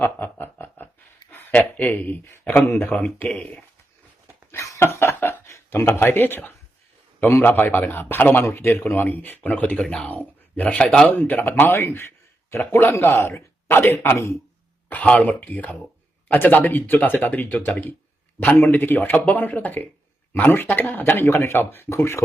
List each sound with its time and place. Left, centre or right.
0.0 s a sound: left
1.5 s a man's voice: left
3.2 s speech: centre
4.5 s speech: left
9.7 s speech: centre
10.1 s a man's voice: left
14.8 s a man's voice: left